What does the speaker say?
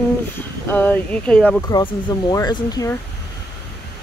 UK level crossing Zamora isn't here.